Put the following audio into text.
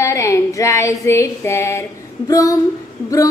And dries it there. Broom, broom.